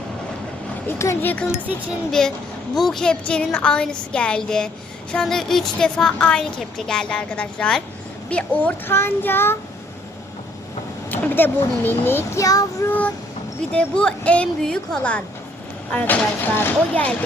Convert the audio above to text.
İlk önce yakılması için bir bu kepçenin aynısı geldi. Şu anda 3 defa aynı kepçe geldi arkadaşlar. Bir ortanca, bir de bu minik yavru, bir de bu en büyük olan arkadaşlar. O geldi.